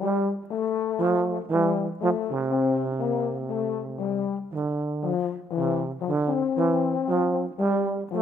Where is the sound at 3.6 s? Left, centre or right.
Left.